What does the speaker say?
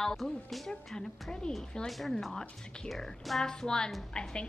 Ooh, these are kind of pretty. I feel like they're not secure. Last one. I think.